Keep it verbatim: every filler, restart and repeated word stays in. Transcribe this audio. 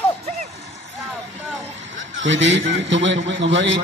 twenty-eight to number eight.